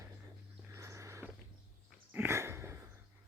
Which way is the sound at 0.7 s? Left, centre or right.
Right.